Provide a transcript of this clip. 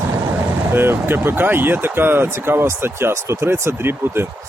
В КПК є така цікава стаття 130/1.